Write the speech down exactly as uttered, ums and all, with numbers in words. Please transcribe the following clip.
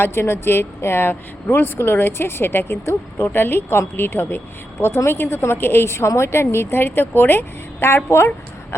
জন্য যে রুলসগুলো রয়েছে সেটা কিন্তু টোটালি কমপ্লিট হবে। প্রথমেই কিন্তু তোমাকে এই সময়টা নির্ধারিত করে তারপর।